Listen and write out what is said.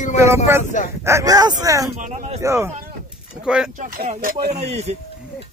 Yo. Easy.